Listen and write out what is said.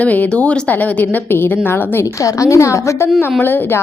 ഏതോ ഒരു സ്ഥലം എത്തിയിട്ടുണ്ട്, പേരെന്നാളൊന്നും എനിക്കറിയാം. അങ്ങനെ അവിടെ നിന്ന് നമ്മൾ.